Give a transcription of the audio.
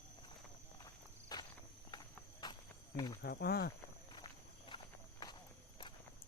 นี่นะครับ